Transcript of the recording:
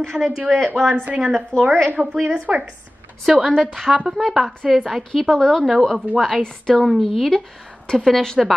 Kind of do it while I'm sitting on the floor, and hopefully this works. So on the top of my boxes, I keep a little note of what I still need to finish the box.